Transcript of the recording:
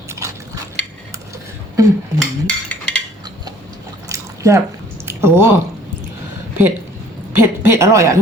แซ่บโอ้ เผ็ด เผ็ด เผ็ดอร่อยอ่ะ